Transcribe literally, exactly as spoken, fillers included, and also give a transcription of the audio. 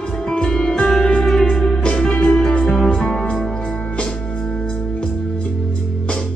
(no speech)